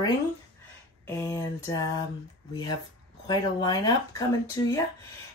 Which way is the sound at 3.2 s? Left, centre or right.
Centre.